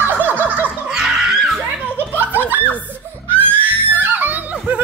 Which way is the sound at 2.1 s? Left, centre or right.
Right.